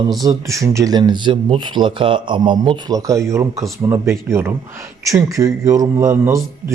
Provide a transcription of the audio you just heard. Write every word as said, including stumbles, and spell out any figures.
Düşüncelerinizi mutlaka ama mutlaka yorum kısmına bekliyorum. Çünkü yorumlarınız